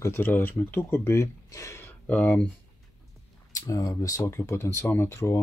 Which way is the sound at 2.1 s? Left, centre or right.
Centre.